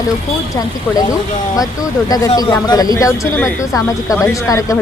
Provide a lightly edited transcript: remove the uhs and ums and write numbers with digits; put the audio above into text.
ತಾಲೂಕು ಜಂತಿಕೊಳಲು ಮತ್ತು ದೊಡ್ಡಗಟ್ಟಿ ಗ್ರಾಮಗಳಲ್ಲಿ ದೌರ್ಜನ್ಯ ಮತ್ತು ಸಾಮಾಜಿಕ ಬಹಿಷ್ಕಾರಕ್ಕೆ.